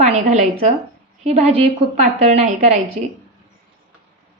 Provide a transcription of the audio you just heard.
पाणी घालायचं. ही भाजी खूप पातळ नाही करायची.